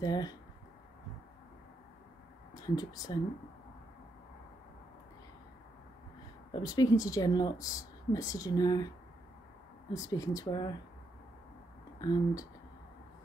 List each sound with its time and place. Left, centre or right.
0.0 s speech: centre
2.5 s speech: centre
6.5 s speech: centre
9.9 s speech: centre
12.0 s speech: centre